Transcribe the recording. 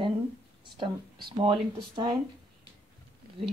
Then small intestine.